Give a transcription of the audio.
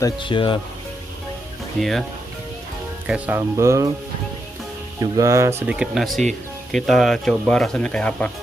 Aja. Ini ya, kayak sambal juga sedikit nasi. Kita coba rasanya kayak apa.